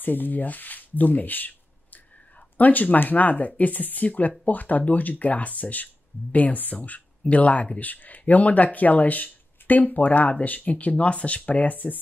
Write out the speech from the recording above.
Parceria do mês. Antes de mais nada, esse ciclo é portador de graças, bênçãos, milagres. É uma daquelas temporadas em que nossas preces